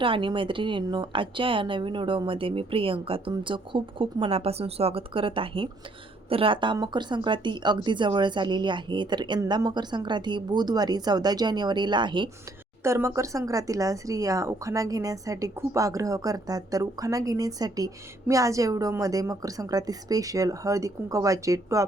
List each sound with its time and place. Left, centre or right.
0.0 s speech: right